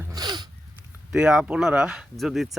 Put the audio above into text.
তে আপনারা যদি।